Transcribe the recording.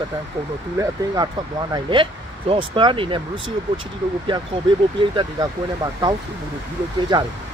တမ်းကုန်တော့သူလည်းအသင်းကထွက်သွားနိုင်တယ်။ဆိုတော့ Spurs အနေနဲ့ Mauricio Pochettino ကိုပြန်ခေါ်ပေးဖို့ပရိသတ်တွေကကွင်းထဲမှာတောင်းဆိုမှုတွေပြုလုပ်ခဲ့ကြတယ်။